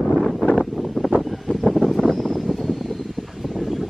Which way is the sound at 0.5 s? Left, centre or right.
Centre.